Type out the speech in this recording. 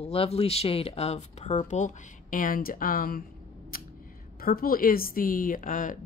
Lovely shade of purple, and purple is the